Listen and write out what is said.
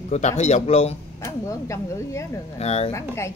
Cô tập thể dục luôn. Bán bữa 150 vé được rồi. Bán cây.